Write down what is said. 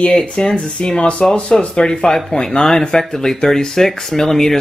E810s, the CMOS also is 35.9, effectively 36 millimeters.